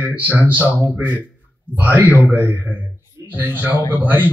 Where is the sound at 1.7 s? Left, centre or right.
Right.